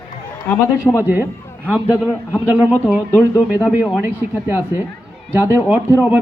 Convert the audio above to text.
আমাদের সমাজে হামজালার মতো দরিদ্র মেধাবী অনেক শিক্ষার্থী আছে, যাদের অর্থের অভাবে।